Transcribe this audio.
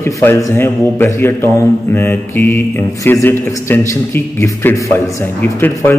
की फाइल्स हैं वो बहरिया टाउन की फेज 8 एक्सटेंशन की गिफ्टेड फाइल्स हैं। Gifted file.